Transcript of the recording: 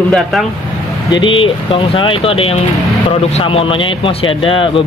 Belum datang. Jadi kalau nggak salah itu ada yang produk Samononya itu masih ada.